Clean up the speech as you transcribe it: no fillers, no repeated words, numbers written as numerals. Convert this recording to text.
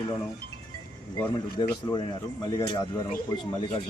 Government ఉద్యోగస్తులు కూడా అయినారు. మల్లి గారి ఆధ్వర్యంలో కోచ్ మల్లికార్జున.